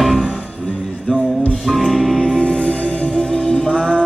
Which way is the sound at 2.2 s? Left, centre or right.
Left.